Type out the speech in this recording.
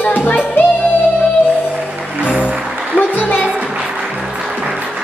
Voi fi! Mulțumesc!